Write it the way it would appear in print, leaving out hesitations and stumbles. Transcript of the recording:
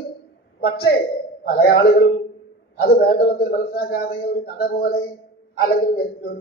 പക്ഷേ പല ആളുകളും അത് വേണ്ട വിധത്തിൽ മനസ്സിലാക്കാതെ ഒരു കഥ പോലെ അല്ലെങ്കിൽ ഒരു